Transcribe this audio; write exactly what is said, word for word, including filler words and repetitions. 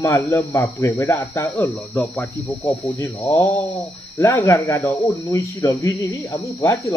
มาเริ่มมาเปลี่ยนไว้ได้ตาเออหลอดอกปาที่พกโพนี่หรอ แล้วกันกันดอกอุ่นนุยชีดอกลีนี่นี่อามุพระที่